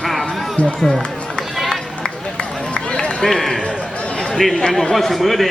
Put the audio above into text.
ขาม เกียรติเสิร์ฟ แม่ เล่นกันบอกว่าเสมอแด